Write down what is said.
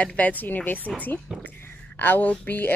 At Wits University. I will be a